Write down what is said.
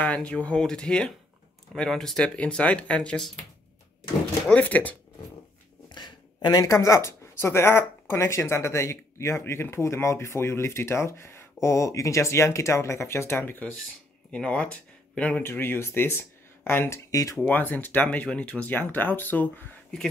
And you hold it here. You might want to step inside and just lift it, and then it comes out. So there are connections under there. You can pull them out before you lift it out, or you can just yank it out like I've just done, because you know what, we're not going to reuse this. And it wasn't damaged when it was yanked out, so you can.